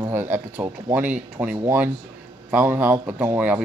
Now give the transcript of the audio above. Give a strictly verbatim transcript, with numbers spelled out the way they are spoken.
Episode twenty, twenty-one, Fountain House, but don't worry, I'll be.